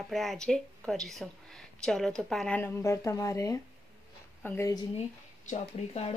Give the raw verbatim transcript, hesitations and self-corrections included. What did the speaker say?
આપણે આજે કરીશું. ચલો, તો પાના નંબર તમારે અંગ્રેજીની ચોપડી કાઢો.